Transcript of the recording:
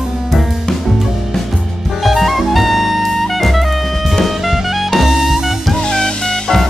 (no speech)